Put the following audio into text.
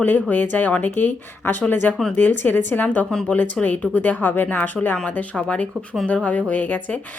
হলেই হয়ে যায়। অনেকেই আসলে যখন রিল ছেড়েছিলাম তখন বলেছিল এইটুকু দিয়ে হবে না, আসলে আমাদের সবারই খুব সুন্দরভাবে হয়ে গেছে।